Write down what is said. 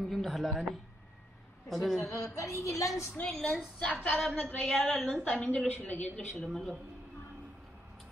ꯌꯨꯝꯗ ꯍꯜꯂꯛꯑꯅꯤ꯫ ꯑꯗꯨꯅ ꯀꯔꯤꯒꯤ ꯂꯟꯆ? ꯅꯣꯏ ꯂꯟꯆ ꯆꯥꯛ ꯆꯥꯔꯕ ꯅꯠꯇ꯭ꯔꯥ? ꯌꯥꯔꯦ, ꯂꯟꯆ ꯇꯥꯏꯃꯤꯡꯗ ꯂꯣꯏꯁꯤꯜꯂꯒꯦ, ꯂꯣꯏꯁꯤꯜꯂꯝꯃ ꯂꯣꯏꯔꯦ꯫